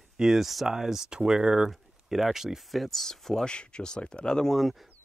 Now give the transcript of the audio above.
is sized to where it actually fits flush, just like that other one.